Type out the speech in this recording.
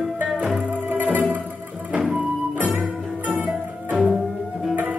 (no speech)